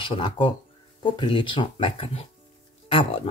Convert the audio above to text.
Onako poprilično mekano. Evo odmah.